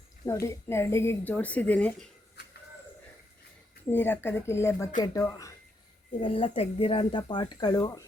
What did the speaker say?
ನೋಡಿ, ನೆರಳಿಗೆ ಈಗ ಜೋಡಿಸಿದ್ದೀನಿ. ನೀರು ಹಾಕೋದಕ್ಕೆ ಇಲ್ಲೇ ಬಕೆಟು, ಇವೆಲ್ಲ ತೆಗ್ದಿರೋಂಥ ಪಾಟ್ಗಳು.